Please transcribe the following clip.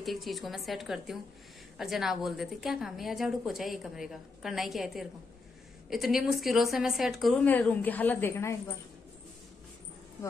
एक एक चीज को मैं सेट करती हूँ और जनाब बोल देते क्या काम है यार, झाड़ू पोछा है ये कमरे का, करना ही क्या है तेरे को। इतनी मुश्किलों से मैं सेट करूँ, मेरे रूम की हालत देखना एक बार।